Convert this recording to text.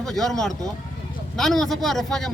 ಸ್ವಲ್ಪ ಜೋರು ಮಾಡ್ತು, ನಾನು ಒಂದು ಸ್ವಲ್ಪ ರಫಾಗೆ.